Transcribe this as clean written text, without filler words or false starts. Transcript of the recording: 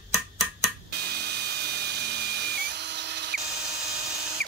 (no speech)